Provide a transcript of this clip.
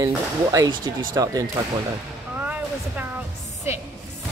And what age did you start doing Taekwondo? I was about 6.